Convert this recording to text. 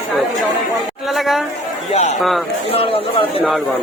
ఎలాగా? 400.